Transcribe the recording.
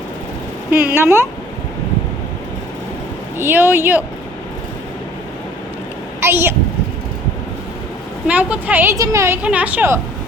নামো। ইয়ো ইয়ো আইয়ো। ম্যাও কোথায়? এই যে ম্যাও, এখানে আসো।